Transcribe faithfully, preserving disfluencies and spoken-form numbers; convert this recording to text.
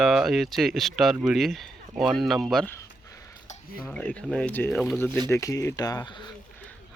এই হচ্ছে স্টার বিড়ি ওয়ান নাম্বার। এখানে এই যে আমরা যদি দেখি এটা।